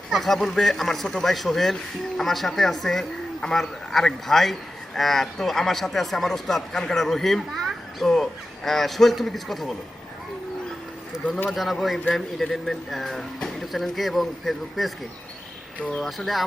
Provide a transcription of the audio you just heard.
কথা বলবে আমার ছোট ভাই সোহেল, আমার সাথে আছে আমার আরেক ভাই, তো আমার সাথে আছে আমার ওস্তাদ কানকাটা রহিম। তো সোহেল, তুমি কিছু কথা বলো। তো ধন্যবাদ জানাবো ইব্রাহিম এন্টারটেনমেন্ট ইউটিউব চ্যানেলকে এবং ফেসবুক পেজকে। তো আসলে।